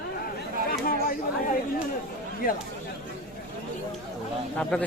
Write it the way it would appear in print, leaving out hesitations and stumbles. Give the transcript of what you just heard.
আপনাদের।